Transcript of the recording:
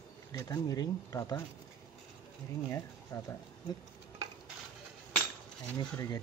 Kelihatan miring, rata, miring ya, rata. Nah, ini sudah jadi.